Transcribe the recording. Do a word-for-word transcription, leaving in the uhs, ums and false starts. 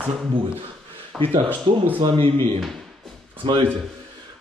Будет. Итак, что мы с вами имеем? Смотрите.